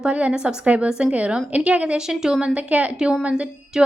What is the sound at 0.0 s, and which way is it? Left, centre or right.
A woman's voice, right.